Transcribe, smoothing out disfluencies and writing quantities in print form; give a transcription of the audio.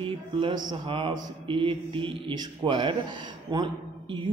Plus half a t square, वहाँ।